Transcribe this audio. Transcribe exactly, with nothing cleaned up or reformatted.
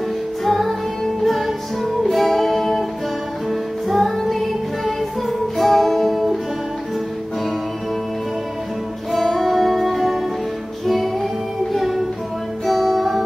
เธอยังรักฉันหรือเปล่าเธอมีใครสำคัญกว่าเพียงแค่ คิดยังปวดร้าว